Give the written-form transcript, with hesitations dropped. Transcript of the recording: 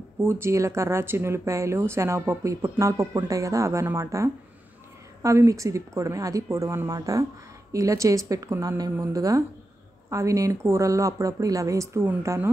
ఉప్పు, జీలకర్ర, చిన్నులపాయలు, శనగపప్పు, ఈ పుట్నాల పప్పు ఉంటాయి కదా అవి అనమాట. అవి మిక్సీ తిప్పుకోవడమే, అది పొడి అనమాట. ఇలా చేసి పెట్టుకున్నాను నేను ముందుగా. అవి నేను కూరల్లో అప్పుడప్పుడు ఇలా వేస్తూ ఉంటాను.